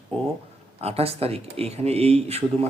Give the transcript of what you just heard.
ও 28 তারিখ এখানে এই শুধুমাত্র।